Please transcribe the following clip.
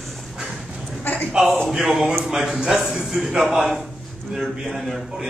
I'll give a moment for my contestants to get up on their behind their podium.